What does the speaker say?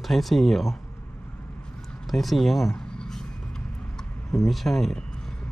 Type C เหรอ Type C อ่ะหรือไม่ใช่อะ